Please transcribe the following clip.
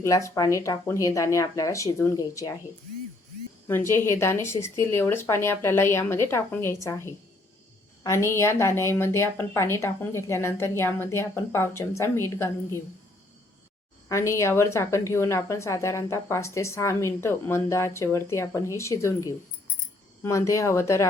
Glass पाणी टाकून हे दाणे आपल्याला शिजवून घ्यायचे आहे. म्हणजे हे दाणे शिजतील एवढंच पाणी आपल्याला यामध्ये टाकून घ्यायचं आहे. आणि या दाण्यामध्ये आपण पाणी टाकून घेतल्यानंतर यामध्ये आपण पाव चमचा मीठ घालून घेऊ आणि यावर झाकण ठेवून आपण साधारणतः 5 ते 6 मिनिटं मंद आचेवरती आपण हे शिजवून घेऊ. मध्ये हवं तर.